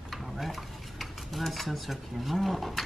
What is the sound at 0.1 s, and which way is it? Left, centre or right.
Stir, centre.